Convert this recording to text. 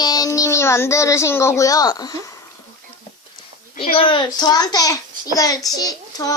님이 만들으신 거고요. 이걸 저한테 이걸.